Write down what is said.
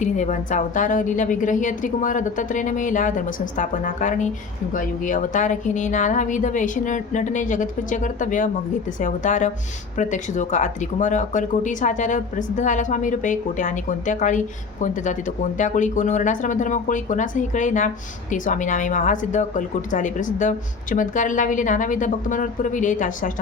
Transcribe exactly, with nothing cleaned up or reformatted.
तिन्ही देवांचा अवतार लीला विग्रही अत्रिकुमार दत्तात्रय नमेला. धर्मसंस्थापना कारणी युगायुगी अवतार घेणे नानाविध वेश नटने जगतपूज्य कर्तव्य. मग घेतसे अवतार प्रत्यक्ष जो का अत्रिकुमार. अक्कलकोटी साचार प्रसिद्ध झाला स्वामी रूपे. कोठे आणि कोणत्या काळी कोणत्या जातीत कोणत्या कुळी कोण वर्णाश्रम धर्म कुळी कोणासही कळेना. ते स्वामी नामे महासिद्ध अक्कलकोट झाले प्रसिद्ध. चमत्कार लाविले नानाविध भक्त मनोरथ पुरविले. त्या.